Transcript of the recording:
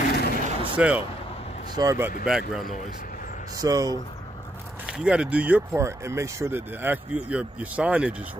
For sale. Sorry about the background noise. So you got to do your part and make sure that your signage is